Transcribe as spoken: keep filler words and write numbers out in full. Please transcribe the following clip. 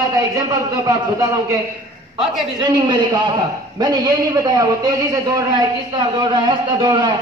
था। एग्जांपल के तौर पर बताता हूँ कि आकिब is running मैंने कहा था, मैंने ये नहीं बताया वो तेजी से दौड़ रहा है, किस तरह दौड़ रहा है, इस तरह दौड़ रहा है।